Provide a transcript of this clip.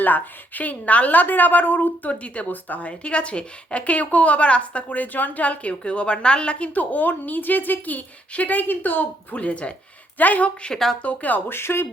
সেই নাল্লাদের আবার ওর উত্তর দিতে বসতে হয়, ঠিক আছে? কেউ কেউ আবার আস্থা করে জঞ্জাল, কেউ কেউ আবার নাল্লা, কিন্তু ও নিজে যে কি সেটাই কিন্তু ও ভুলে যায়। যাই হোক, সেটা তো ওকে অবশ্যই।